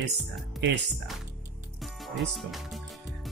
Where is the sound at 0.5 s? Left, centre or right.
Right.